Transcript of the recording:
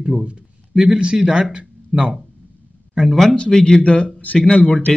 Closed. We will see that now. And once we give the signal voltage